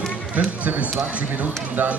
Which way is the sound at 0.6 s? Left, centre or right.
Right.